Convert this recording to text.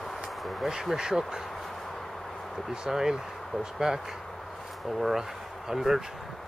The Veshmeshok, the design goes back over 100